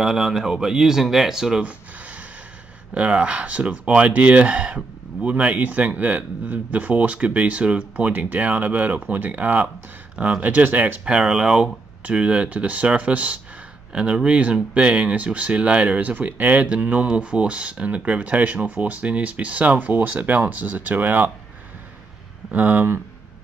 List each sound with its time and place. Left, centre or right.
0.0 s speech: centre
1.6 s a sound: right
2.9 s speech: right
11.1 s speech: centre
12.0 s speech: right
22.5 s speech: right